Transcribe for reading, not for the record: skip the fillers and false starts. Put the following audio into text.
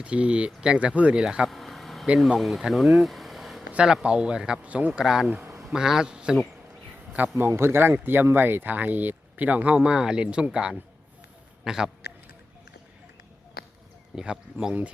ที่แก่งสะพือนี่แหละครับ เป็นหม่องถนน ซาลาเปานะครับ สงกรานต์มหาสนุก ครับหม่องเพิ่นกำลังเตรียมไว้ถ้าให้พี่น้องเฮามาเล่นสงกรานต์ นะครับ นี่ครับหม่อง